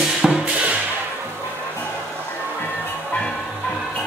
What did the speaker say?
(no speech)